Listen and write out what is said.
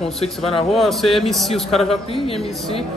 Preconceito, você vai na rua, você é MC, os caras já, ih, MC.